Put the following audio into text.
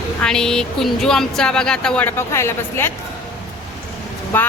आणि कुंजू आमचा बघा आता वडापाव खायला बसल्यात. बा.